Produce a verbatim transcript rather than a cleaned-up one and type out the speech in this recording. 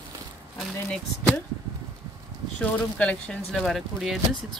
And then next showroom கலெக்ஷன்ஸில் வரக்கூடியது six.